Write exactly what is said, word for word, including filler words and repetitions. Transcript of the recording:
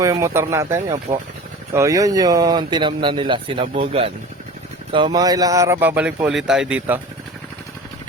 Yung motor natin, yan po. So yun yung tinamnan nila, sinabugan. So mga ilang araw babalik po ulit tayo dito.